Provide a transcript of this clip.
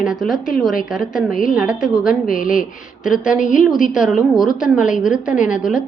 எனதுளத்தில் உறை கருத்தன் மயில் நடத்துகுகன் வேலே. திருத்தணியில் உதித்தருளும் ஒருத்தன் மலை விருத்தன் எனதுள.